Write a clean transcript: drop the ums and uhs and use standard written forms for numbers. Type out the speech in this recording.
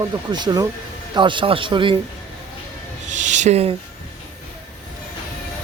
খুশি হলো তার শাশুড়ি সে।